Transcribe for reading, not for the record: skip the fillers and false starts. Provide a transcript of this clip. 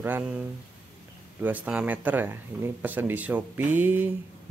Ukuran 2,5 meter ya. Ini pesan di Shopee.